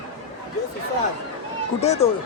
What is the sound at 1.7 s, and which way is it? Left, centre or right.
Speech, centre.